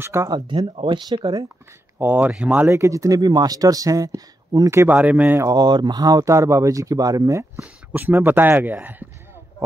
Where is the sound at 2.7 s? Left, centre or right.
Right.